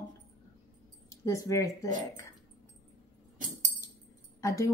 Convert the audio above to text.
This very thick. I do